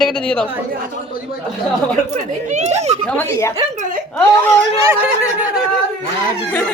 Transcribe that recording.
কেটে দিয়ে দাও।